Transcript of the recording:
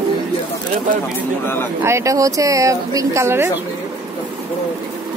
আর এটা হচ্ছে পিঙ্ক কালারের।